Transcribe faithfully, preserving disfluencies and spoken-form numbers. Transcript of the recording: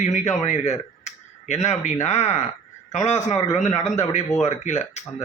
யூனிக்காக பண்ணியிருக்காரு. என்ன அப்படின்னா, கமலஹாசன் அவர்கள் வந்து நடந்து அப்படியே போவார் கீழே அந்த.